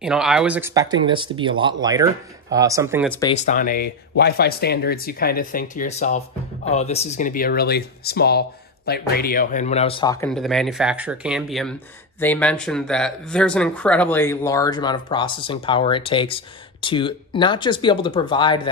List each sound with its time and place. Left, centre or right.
0.0 s speech: centre
3.1 s speech: centre
3.3 s speech: left
10.2 s speech: centre